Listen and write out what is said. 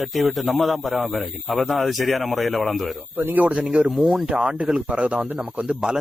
தட்டி விட்டு நம்ம தான் பராமரிக்கணும். அப்பதான் அது சரியான முறையில வளர்ந்து வரும். இப்போ நீங்க கூட சொன்னீங்க, ஒரு 3 ஆண்டுகளுக்கு பிறகுதான் வந்து நமக்கு வந்து பலன்.